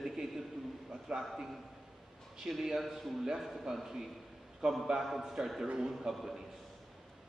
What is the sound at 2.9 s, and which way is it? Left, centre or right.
Speech, centre.